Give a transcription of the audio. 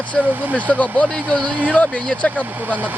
Rozumiesz, tego boli i robię, nie czekam kurwa na